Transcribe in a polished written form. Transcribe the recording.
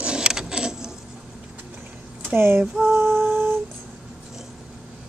Say what?